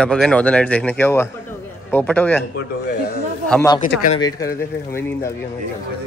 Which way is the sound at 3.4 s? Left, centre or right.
Centre.